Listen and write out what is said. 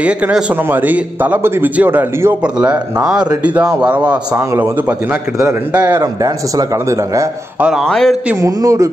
ஏற்கனவே சொன்ன மாதிரி தளபதி விஜயோட லியோ படத்தில் நான் ரெடி தான் வரவா சாங்கில் வந்து பார்த்தீங்கன்னா கிட்டத்தட்ட 2000 டான்சஸ்லாம் கலந்துக்கிட்டாங்க. அதில் 1300.